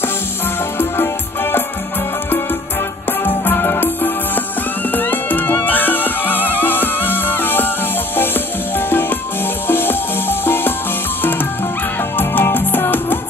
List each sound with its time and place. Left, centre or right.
0.7 s music: left
3.3 s music: left
9.7 s music: left
12.2 s music: left